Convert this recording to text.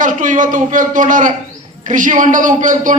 ಸಾಕಷ್ಟು ಇವತ್ತು ಉಪಯೋಗ ತೊಗೊಂಡಾರ, ಕೃಷಿ ಹೊಂಡದ ಉಪಯೋಗ.